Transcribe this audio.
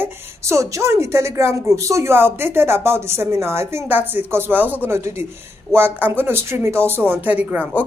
So join the Telegram group so you are updated about the seminar. I think that's it, because we're also going to do I'm going to stream it also on Telegram.